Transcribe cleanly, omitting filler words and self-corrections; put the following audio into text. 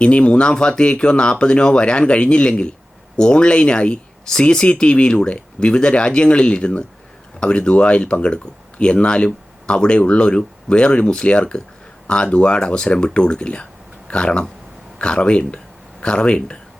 ഇനി മൂന്നാം ഫാത്തിഹയ്ക്കോ 40-നോ വരാൻ കഴിഞ്ഞില്ലെങ്കിൽ ഓൺലൈനായി CCTVയിലൂടെ വിവിധ രാജ്യങ്ങളിലിരുന്ന് അവർ ദുആയിൽ പങ്കെടുക്കും. എന്നാലും അവിടെയുള്ളൊരു വേറൊരു മുസ്ലിയാർക്ക് ആ ദുആയുടെ അവസരം വിട്ടുകൊടുക്കില്ല. കാരണം കറവയുണ്ട്, കറവയുണ്ട്.